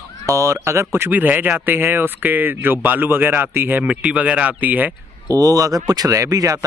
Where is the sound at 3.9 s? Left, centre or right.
Centre.